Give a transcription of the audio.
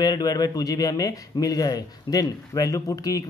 Divide by 2g भी हमें मिल गया है। Then value put की।